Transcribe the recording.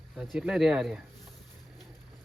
કેટલે રહ્યા રહ્યા?